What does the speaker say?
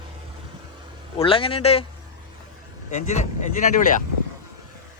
ഉള്ളെങ്ങനെയുണ്ട്? Engine അടിപൊളിയാ.